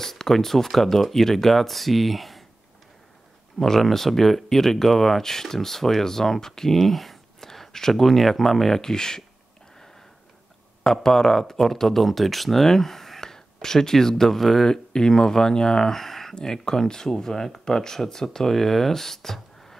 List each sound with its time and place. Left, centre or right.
0.0 s speech: centre
3.5 s speech: centre
7.3 s a sound: centre
7.9 s speech: centre
8.9 s speech: centre
10.8 s speech: centre
14.7 s speech: left
16.6 s speech: centre